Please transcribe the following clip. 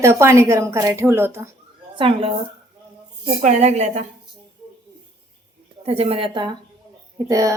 इथं पाणी गरम करायला ठेवलं होतं, चांगलं उकळायला लागलं आता. त्याच्यामध्ये आता इथं.